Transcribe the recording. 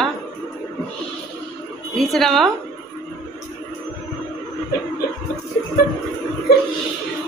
নিচে নামাও।